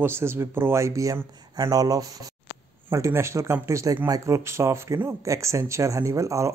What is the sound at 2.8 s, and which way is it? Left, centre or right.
Speech, right.